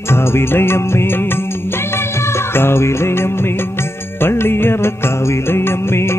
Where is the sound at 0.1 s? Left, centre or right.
Left.